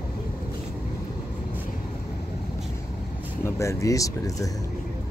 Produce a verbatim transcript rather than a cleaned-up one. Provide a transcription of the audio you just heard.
Not bad views, but if the